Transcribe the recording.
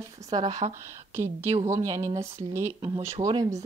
صراحة كيديوهم، يعني الناس اللي مشهورين بزاف.